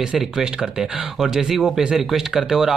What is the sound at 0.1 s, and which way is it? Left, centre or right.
Speech, right.